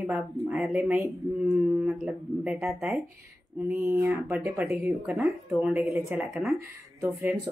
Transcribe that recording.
ᱟᱞᱮ ᱢᱟᱹᱭ, ᱢᱚᱛᱞᱚᱵ ᱵᱮᱴᱟ ᱛᱟᱭ, ᱩᱱᱤᱭᱟᱜ ᱵᱟᱨᱛᱷᱰᱮ ᱯᱟᱨᱴᱤ ᱦᱩᱭᱩᱜ ᱠᱟᱱᱟ, ᱛᱚ ᱚᱸᱰᱮ ᱜᱮᱞᱮ ᱪᱟᱞᱟᱜ ᱠᱟᱱᱟ᱾ ᱛᱚ ᱯᱷᱨᱮᱱᱰᱥ,